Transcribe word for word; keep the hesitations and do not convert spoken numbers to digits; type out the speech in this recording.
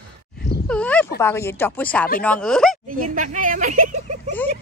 เอ้ยผู้บ่าวก็ยืนจอบผู้สาวพี่น้องเอ้ย ได้ยินบักให้อะไร